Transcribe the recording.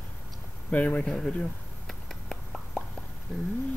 Now you're making a video.